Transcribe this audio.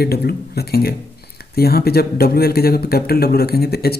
W रखेंगे। तो यहाँ पे जब WL की जगह पे कैपिटल W रखेंगे तो H।